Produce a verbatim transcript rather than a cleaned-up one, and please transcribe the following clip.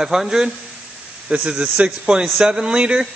Hundred. This is a six point seven liter.